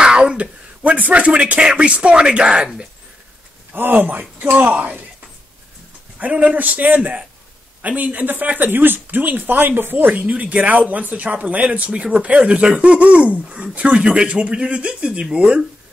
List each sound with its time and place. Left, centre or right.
0.0 s speech: centre
3.7 s speech: right
6.1 s speech: right